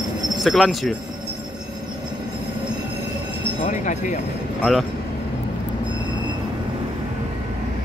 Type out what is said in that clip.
食 lunch。坐呢架車入嚟。係咯。